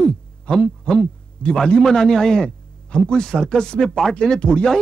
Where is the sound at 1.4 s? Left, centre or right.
Left.